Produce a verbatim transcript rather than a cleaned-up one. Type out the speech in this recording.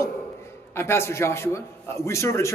I'm Pastor Joshua. Uh, we serve at a church.